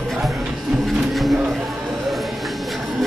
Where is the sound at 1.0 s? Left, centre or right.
Centre.